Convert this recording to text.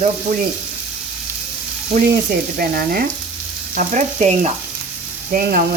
புளியும் சேர்த்துப்பேன் நான். அப்புறம் தேங்காவும்.